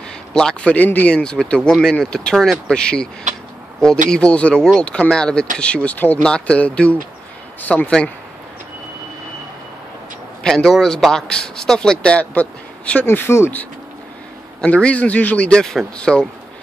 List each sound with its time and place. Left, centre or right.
0.3 s speech: centre
1.1 s a man's voice: centre
10.4 s speech: centre
13.0 s speech: left
14.6 s a man's voice: centre